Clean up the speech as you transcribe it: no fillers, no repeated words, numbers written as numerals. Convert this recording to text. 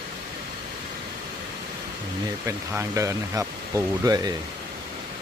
ตรงนี้เป็นทางเดินนะครับ ปูด้วย